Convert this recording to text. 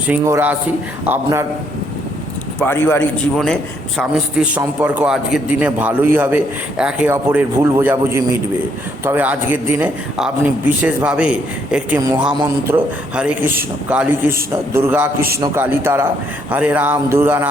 সিংহ রাশি, আপনার পারিবারিক জীবনে স্বামী স্ত্রীর সম্পর্ক আজকের দিনে ভালোই হবে, একে অপরের ভুল বোঝাবুঝি মিটবে। তবে আজকের দিনে আপনি বিশেষভাবে একটি মহামন্ত্র হরে কৃষ্ণ কালী কৃষ্ণ দুর্গা কৃষ্ণ কালী তারা, হরে রাম দুর্গা।